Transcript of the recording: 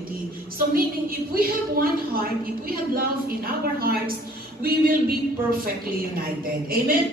So meaning, if we have one heart, if we have love in our hearts, we will be perfectly united. Amen?